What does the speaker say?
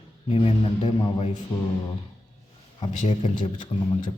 మేమేంటంటే మా వైఫ్ అభిషేకం చేయించుకుందామని చెప్పి.